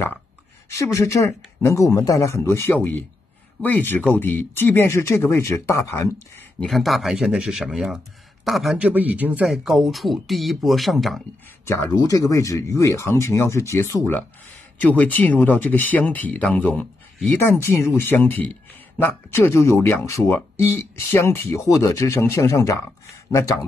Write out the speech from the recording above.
涨，是不是这儿能给我们带来很多效益？位置够低，即便是这个位置，大盘，你看大盘现在是什么样？大盘这不已经在高处第一波上涨。假如这个位置鱼尾行情要是结束了，就会进入到这个箱体当中。一旦进入箱体，那这就有两说：一，箱体获得支撑向上涨，那涨。